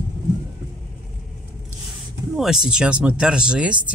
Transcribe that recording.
Ну, а сейчас мы торжественно.